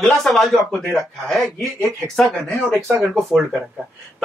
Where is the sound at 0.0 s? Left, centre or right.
Centre.